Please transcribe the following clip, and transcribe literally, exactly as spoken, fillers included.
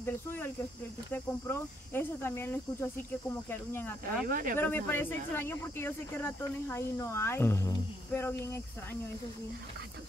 Del suyo, el que, el que usted compró, ese también lo escucho así que como que aruñan atrás. Pero me parece extraño porque yo sé que ratones ahí no hay, uh-huh. Pero bien extraño, eso sí.